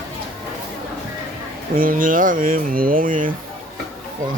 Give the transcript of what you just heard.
มีเนื้อ มีหมู มี